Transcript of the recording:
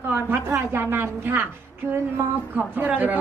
กรพัทรายานันท์ค่ะ ขึ้นมอบของที่ระลึก